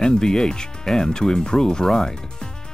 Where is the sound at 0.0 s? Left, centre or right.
Left.